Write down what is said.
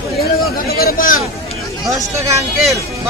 10 টাকা আঙ্কেল।